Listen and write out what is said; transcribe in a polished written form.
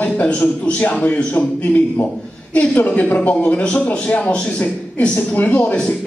En su entusiasmo y en su optimismo. Esto es lo que propongo, que nosotros seamos ese fulgor, ese